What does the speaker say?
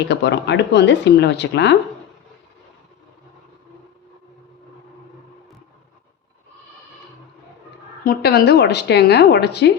சேர்க்க போகிறோம். அடுப்பு வந்து சிம்மில் வச்சுக்கலாம். முட்டை வந்து உடச்சிட்டேங்க. உடச்சி